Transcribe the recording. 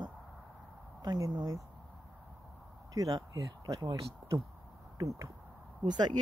Banging noise. Do that? Yeah, like twice. Dum, dum, dum. Was that you?